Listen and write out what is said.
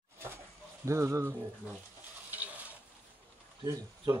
দে দে দে। ঠিক আছে, চলো।